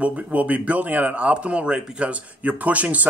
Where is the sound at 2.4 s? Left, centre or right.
Right.